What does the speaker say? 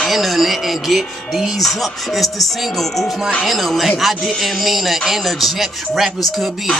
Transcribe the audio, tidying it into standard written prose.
Internet and get these up. It's the single, oops, my intellect. I didn't mean to interject. Rappers could be.